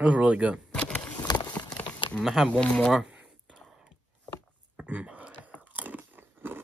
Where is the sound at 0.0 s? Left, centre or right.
Right.